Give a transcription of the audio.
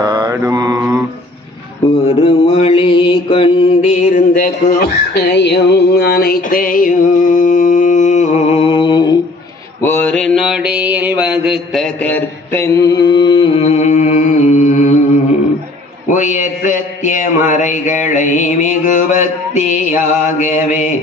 ஆடும். ஒரு மொழி கொண்டிருந்த குவையும் அனைத்தையும் ஒரு நொடியில் வகுத்த கர்த்தன் உயர் சத்திய மறைகளை மிகு பக்தியாகவே.